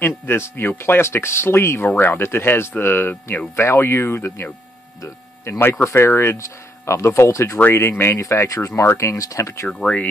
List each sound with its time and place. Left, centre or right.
0.3 s speech: left
9.7 s speech: centre